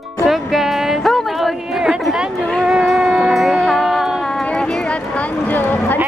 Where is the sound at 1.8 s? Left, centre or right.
Centre.